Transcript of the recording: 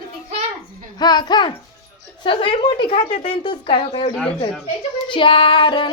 हा खा. सगळी मोठी खाते आणि तूच काय हो का एवढी लेकर चार.